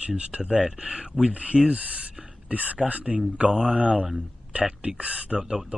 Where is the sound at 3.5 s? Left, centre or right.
Right.